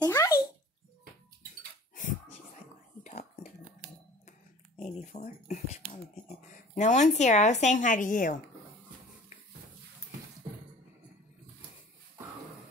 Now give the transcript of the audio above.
Say hi. She's like, what are you talking to me? Lady for? She's probably thinking, no one's here. I was saying hi to you.